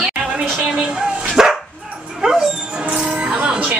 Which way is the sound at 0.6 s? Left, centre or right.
Centre.